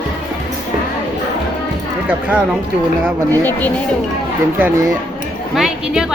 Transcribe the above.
นี่กับข้าวน้องจูนนะครับ วันนี้ จะกินให้ดู กินแค่นี้ ไม่กินเยอะกว่า